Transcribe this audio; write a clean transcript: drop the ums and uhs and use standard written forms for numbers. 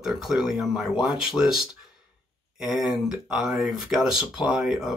They're clearly on my watch list, and I've got a supply of